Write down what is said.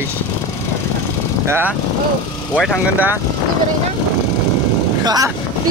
हा बहाय थांगोन दा? हा?